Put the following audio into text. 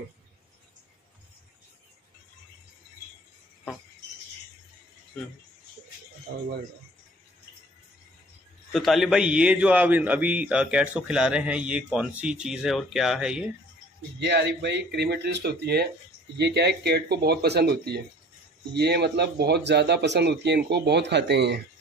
हाँ। तो तालिब भाई, ये जो आप अभी कैट्स को खिला रहे हैं, ये कौन सी चीज़ है और क्या है ये? ये आरिफ भाई क्रीमी ट्विस्ट होती है। ये क्या है, कैट को बहुत पसंद होती है ये, मतलब बहुत ज़्यादा पसंद होती है इनको, बहुत खाते हैं ये।